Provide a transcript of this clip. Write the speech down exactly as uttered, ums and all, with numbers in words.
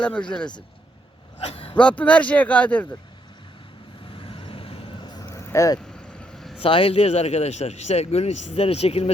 Müjdelesin. Rabbim her şeye kadirdir. Evet. Sahildeyiz arkadaşlar. İşte gölün sizlere çekilmesi.